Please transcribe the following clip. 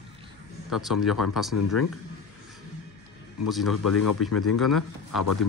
Dazu haben die auch einen passenden Drink. Muss ich noch überlegen, ob ich mir den gönne. Aber den